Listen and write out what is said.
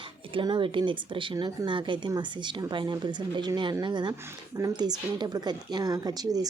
ఎట్లనో పెట్టింది ఎక్స్ప్రెషన్. నాకైతే మస్తు ఇష్టం పైనాపిల్స్ అంటే. నేను అన్నా కదా, మనం తీసుకునేటప్పుడు కచ్చి.